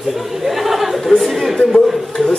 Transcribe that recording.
Красивее тем.